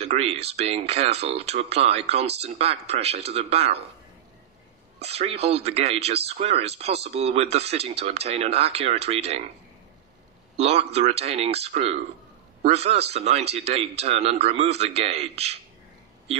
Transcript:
Degrees, being careful to apply constant back pressure to the barrel. 3. Hold the gauge as square as possible with the fitting to obtain an accurate reading. Lock the retaining screw. Reverse the 90-degree turn and remove the gauge.